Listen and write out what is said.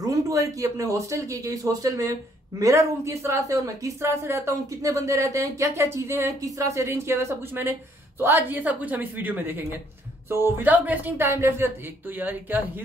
Room tour की अपने hostel की, कि इस हॉस्टल में मेरा रूम किस तरह से और मैं किस तरह से रहता हूँ, कितने बंदे रहते हैं, क्या क्या चीजें हैं, किस तरह से अरेंज किया हुआ है सब कुछ मैंने। तो आज ये सब कुछ हम इस वीडियो में देखेंगे। So without wasting time let's get. एक तो यार क्या।